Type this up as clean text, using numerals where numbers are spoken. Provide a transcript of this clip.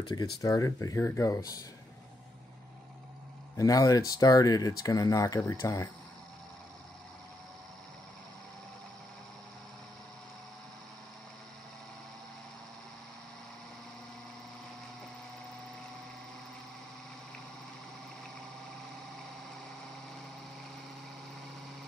To get started, but here it goes. And now that it's started, it's going to knock every time.